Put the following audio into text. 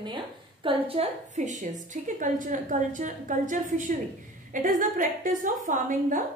آ culture fishes, ٹھیک ہے؟ Culture fishery, it is the practice of farming the